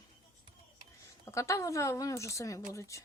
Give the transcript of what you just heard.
Так, а там вони вже самі будуть.